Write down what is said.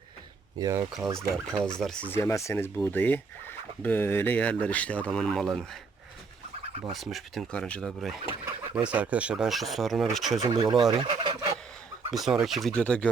Ya kazlar kazlar, siz yemezseniz buğdayı böyle yerler işte adamın malını. Basmış bütün karıncalar burayı. Neyse arkadaşlar, ben şu soruna bir çözüm yolu arayayım. Bir sonraki videoda.